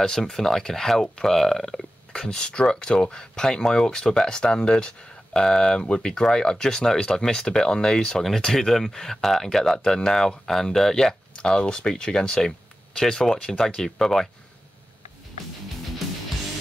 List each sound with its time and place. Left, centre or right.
0.0 s speech: centre
2.1 s speech: left
8.5 s speech: centre
11.3 s speech: left; by 14.3 s centre